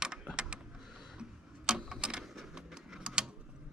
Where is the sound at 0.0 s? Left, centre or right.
Centre.